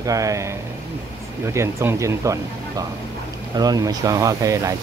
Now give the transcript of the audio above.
大概有点中间段啊。他说你们喜欢的话可以来。